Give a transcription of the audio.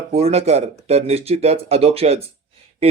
पूर्ण कर तर निश्चितच अधोक्षज.